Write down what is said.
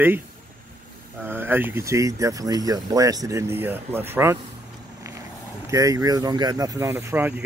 As you can see, definitely blasted in the left front. Okay, you really don't got nothing on the front. You